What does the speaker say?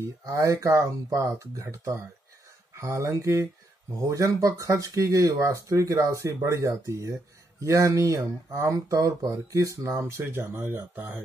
आय का अनुपात घटता है, हालांकि भोजन पर खर्च की गई वास्तविक राशि बढ़ जाती है। यह नियम आमतौर पर किस नाम से जाना जाता है?